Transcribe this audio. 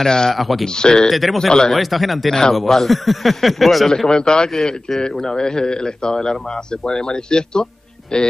A Joaquín. Sí. Te tenemos de nuevo, ¿eh? Estás en antena de nuevo. Vale. Bueno, les comentaba que una vez el estado de alarma se pone de manifiesto,